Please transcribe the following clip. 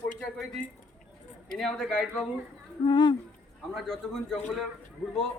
পরিচয় করে দিই, ইনি আমাদের গাইড বাবু। আমরা যতক্ষণ জঙ্গলে ঘুরবো।